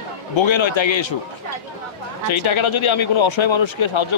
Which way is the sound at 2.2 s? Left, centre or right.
Left.